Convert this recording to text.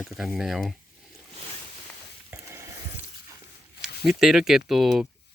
것 같네요. 밑에 이렇게 또